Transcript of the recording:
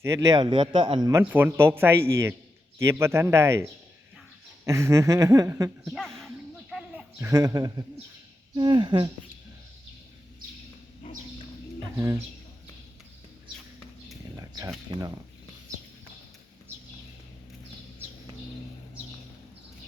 เสร็จแล้วเหลือแต่อันมันฝนตกใส่อีก เก็บบ่ทันได้ ย่ามันบ่ทันแล้ว นี่ล่ะครับพี่น้อง